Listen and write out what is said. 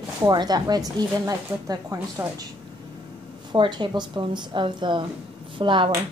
4, that way it's even like with the cornstarch. 4 tablespoons of the flour.